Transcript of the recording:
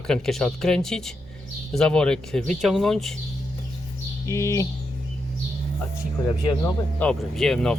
Nakrętkę trzeba odkręcić, zaworek wyciągnąć i... A cicho, ja wziąłem nowy? Dobrze, wziąłem nowy.